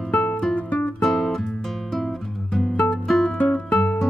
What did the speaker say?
(no speech)